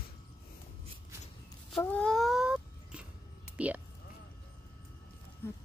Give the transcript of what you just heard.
Op. Ya.